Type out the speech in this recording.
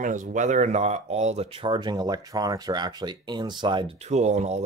Is whether or not all the charging electronics are actually inside the tool and all